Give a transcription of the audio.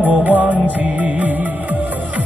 我忘记。